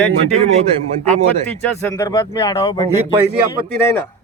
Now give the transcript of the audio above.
मंत्री महोदय, मंत्री महोदय. आपत्तीच्या संदर्भात मी आढावा बैठक ही पहिली आपत्ती नाही ना?